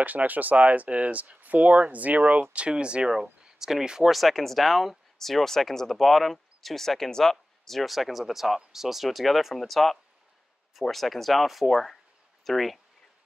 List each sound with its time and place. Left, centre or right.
0.0 s speech: right
2.5 s speech: right
3.1 s speech: centre
4.1 s speech: centre